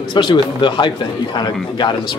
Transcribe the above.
Especially with the hype that you kind of got in the